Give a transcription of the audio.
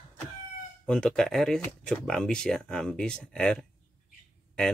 Untuk KR cukup ambis ya, ambis R N.